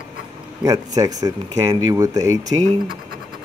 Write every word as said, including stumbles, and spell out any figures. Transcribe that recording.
You got Texan Candy with the eighteen.